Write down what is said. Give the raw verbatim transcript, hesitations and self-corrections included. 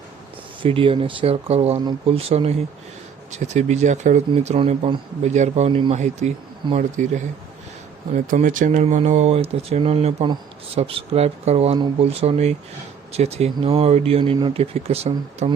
વિડીયોને શેર કરવાનું ભૂલશો નહીં, જેથી બીજા ખેડૂત મિત્રોને પણ બજાર ભાવની માહિતી મળતી રહે. અને તમે ચેનલમાં નવા હોય તો ચેનલને પણ સબસ્ક્રાઈબ કરવાનું ભૂલશો નહીં, જેથી નવા વિડીયોની નોટિફિકેશન તમને.